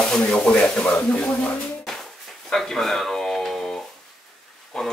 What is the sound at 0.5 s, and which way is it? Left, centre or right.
Speech, centre.